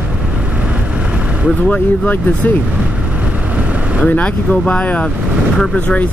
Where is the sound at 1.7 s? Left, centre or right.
Left.